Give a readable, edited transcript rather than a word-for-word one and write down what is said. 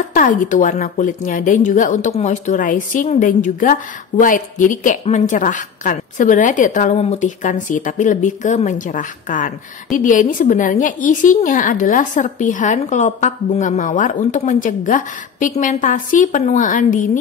Rata gitu warna kulitnya, dan juga untuk moisturizing dan juga white, jadi kayak mencerahkan. Sebenarnya tidak terlalu memutihkan sih, tapi lebih ke mencerahkan. Jadi dia ini sebenarnya isinya adalah serpihan kelopak bunga mawar untuk mencegah pigmentasi, penuaan dini.